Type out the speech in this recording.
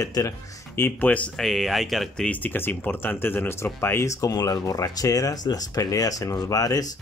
Y pues hay características importantes de nuestro país como las borracheras, las peleas en los bares.